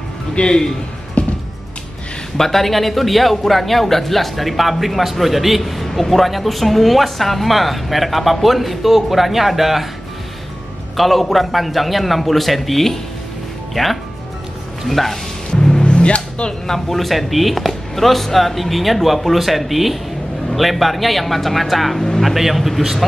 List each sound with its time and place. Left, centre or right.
0.3 s speech: centre
1.2 s music: left
2.3 s a man's voice: centre
11.0 s a man's voice: centre
15.5 s music: centre
15.8 s music: left
16.6 s a man's voice: centre